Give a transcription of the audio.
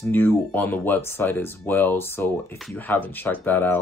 New on the website as well. So if you haven't checked that out,